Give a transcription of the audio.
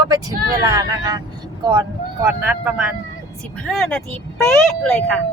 ก็ไปถึงเวลานะคะ ก่อนนัดประมาณ 15 นาทีเป๊ะเลยค่ะ